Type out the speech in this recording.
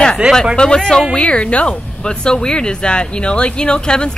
Yeah, but what's so weird, no, what's so weird is that, you know, like, you know, Kevin's